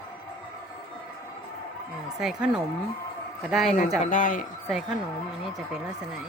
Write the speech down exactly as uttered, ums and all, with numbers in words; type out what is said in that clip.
อ่าใส่ขนมก็ได้นะเจ้า ก็ได้ ใส่ขนมอันนี้จะเป็นลักษณะ